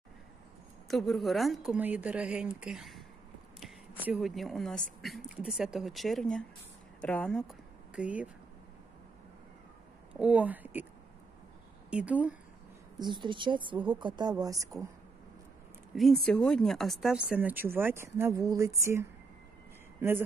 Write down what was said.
Доброго ранку, мої дорогенькі. Сьогодні у нас 10 червня, ранок, Київ. О, іду зустрічати свого кота Ваську. Він сьогодні остався ночувати на вулиці. Не.